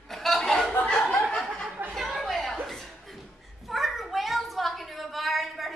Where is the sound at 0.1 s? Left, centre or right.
Centre.